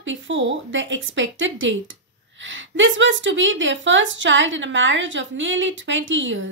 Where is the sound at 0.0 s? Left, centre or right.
Right.